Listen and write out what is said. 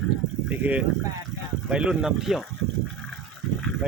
นี่คือวัยรุ่นนำเที่ยว